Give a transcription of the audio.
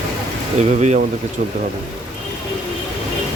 এভাবেই আমাদেরকে চলতে হবে।